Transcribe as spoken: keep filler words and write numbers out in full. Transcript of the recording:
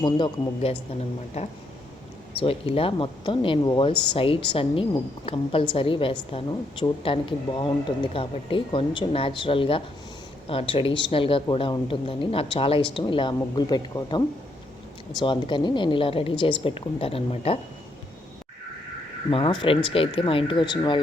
ముందు ఒక ముగ్గు వేస్తాను అనమాట. సో ఇలా మొత్తం నేను వాల్ సైడ్స్ అన్నీ ముగ్గు కంపల్సరీ వేస్తాను. చూడటానికి బాగుంటుంది కాబట్టి, కొంచెం న్యాచురల్గా ట్రెడిషనల్గా కూడా ఉంటుందని నాకు చాలా ఇష్టం ఇలా ముగ్గులు పెట్టుకోవటం. సో అందుకని నేను ఇలా రెడీ చేసి పెట్టుకుంటాను అనమాట. మా ఫ్రెండ్స్కి అయితే, మా ఇంటికి వచ్చిన వాళ్ళ.